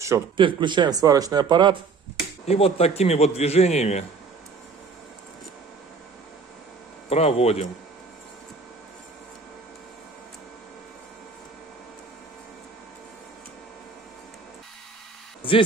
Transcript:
Щетку. Теперь включаем сварочный аппарат. И вот такими вот движениями проводим. Здесь